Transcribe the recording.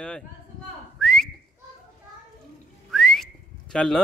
चल ना।